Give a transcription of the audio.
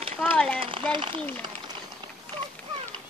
Kole, delfinem.